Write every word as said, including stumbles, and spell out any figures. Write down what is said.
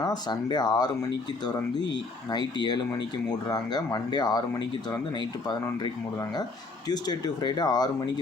Sunday ஆறு மணிக்கு திறந்து நைட்டு ஏழு மணிக்கு மூடுறாங்க. மண்டே ஆறு மணிக்கு திறந்து நைட்டு பதினொன்றரைக்கு மூடுறாங்க. Tuesday to Friday ஆறு மணிக்கு.